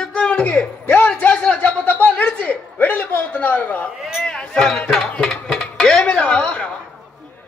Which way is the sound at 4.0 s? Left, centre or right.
Centre.